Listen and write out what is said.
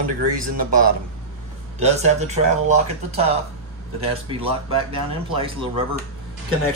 Degrees in the bottom. Does have the Travellock at the top that has to be locked back down in place, a little rubber connection.